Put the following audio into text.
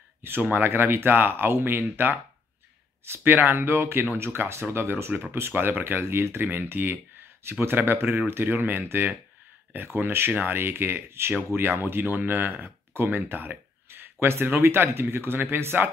Insomma, la gravità aumenta, sperando che non giocassero davvero sulle proprie squadre, perché lì altrimenti si potrebbe aprire ulteriormente con scenari che ci auguriamo di non commentare. Queste le novità, ditemi che cosa ne pensate.